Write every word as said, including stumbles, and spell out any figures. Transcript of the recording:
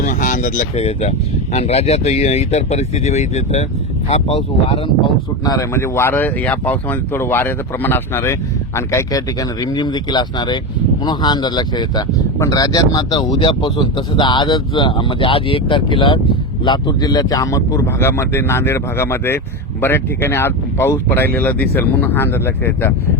हा अंदाज लक्षात घ्यायचा. आणि राज्यात इ- इतर परिस्थिती बघितली तर हा पाऊस वारण पाऊस सुटणार आहे, म्हणजे वारं या पावसामध्ये थोडं वाऱ्याचं प्रमाण असणार आहे आणि काही काही ठिकाणी रिमझिम देखील असणार आहे, म्हणून हा अंदाज लक्षात घ्यायचा. पण राज्यात मात्र उद्यापासून तसंच आजच म्हणजे आज एक तारखेला लातूर जिल्ह्याच्या अहमदपूर भागामध्ये, नांदेड भागामध्ये बऱ्याच ठिकाणी आज पाऊस पडायलेला दिसेल, म्हणून हा अंदाज लक्षात घ्यायचा.